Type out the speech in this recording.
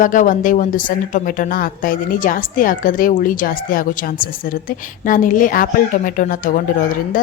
ಇವಾಗ ಒಂದೇ ಒಂದು ಸಣ್ಣ ಟೊಮೆಟೊನ ಹಾಕ್ತಾ ಇದ್ದೀನಿ. ಜಾಸ್ತಿ ಹಾಕಿದ್ರೆ ಹುಳಿ ಜಾಸ್ತಿ ಆಗೋ ಚಾನ್ಸಸ್ ಇರುತ್ತೆ. ನಾನಿಲ್ಲಿ ಆ್ಯಪಲ್ ಟೊಮೆಟೊನ ತೊಗೊಂಡಿರೋದ್ರಿಂದ.